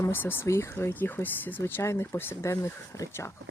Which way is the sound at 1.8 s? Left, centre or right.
Left.